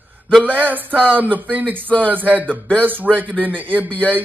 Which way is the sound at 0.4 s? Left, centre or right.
Right.